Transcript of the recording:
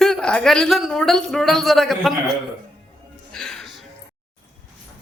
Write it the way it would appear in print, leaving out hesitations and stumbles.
ಆಗಲಿಲ್ಲ, noodles noodles ಅನ್ನಕತ್ತಾನ.